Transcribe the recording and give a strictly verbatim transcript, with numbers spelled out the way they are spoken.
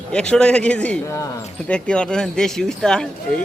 একশো টাকা কেজি। দেখতে পাচ্ছেন দেশি উস্তা এই।